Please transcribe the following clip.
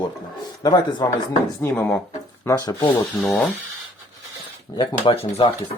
Давайте з вами знімемо наше полотно. Як ми бачимо, захист.